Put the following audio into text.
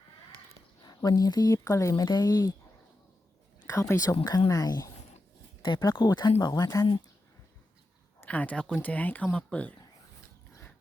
วันนี้รีบก็เลยไม่ได้ เข้าไปชมข้างใน แต่พระครูท่านบอกว่าท่าน อาจจะเอากุญแจให้เข้ามาเปิด